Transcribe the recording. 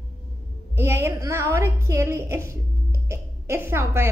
E aí, na hora que ele salva.